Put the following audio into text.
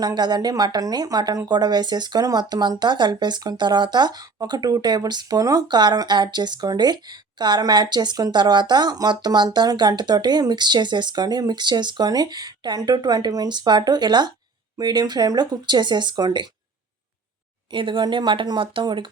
కదండి మటన్ కూడా వేసేసుకొని మొత్తం అంతా కలిపేసుకున్న తర్వాత ఒక 2 టేబుల్ స్పూను కారం యాడ్ చేసుకోండి. కారం యాడ్ చేసుకున్న తర్వాత మొత్తం అంతా గంటతోటి మిక్స్ చేసేసుకోండి. మిక్స్ చేసుకొని 10 to 20 minutes పాటు ఇలా మీడియం ఫ్లేమ్లో కుక్ చేసేసుకోండి. ఇదిగోండి, మటన్ మొత్తం ఉడికి.